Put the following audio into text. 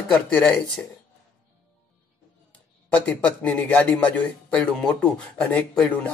કરતી રહે છે. પતિ પત્નીની ગાડીમાં જો એક પૈડું મોટું અને એક પૈડું.